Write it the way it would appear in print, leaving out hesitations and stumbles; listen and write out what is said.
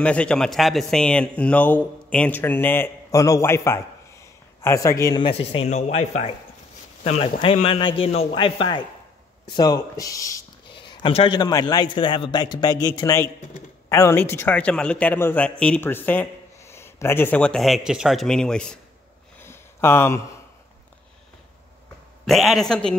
Message on my tablet saying no internet or no Wi-Fi. I start getting a message saying no Wi-Fi. I'm like, why am I not getting no Wi-Fi? So I'm charging up my lights because I have a back-to-back gig tonight. I don't need to charge them. I looked at them, it was at 80%. But I just said, what the heck, just charge them anyways. They added something